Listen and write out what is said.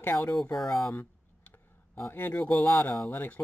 Knockout over Andrew Golota, Lennox.